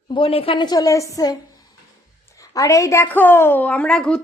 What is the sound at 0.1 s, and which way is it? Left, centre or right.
A woman's voice, left.